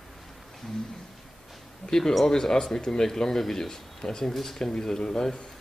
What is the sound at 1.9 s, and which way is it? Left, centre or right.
Speech, centre.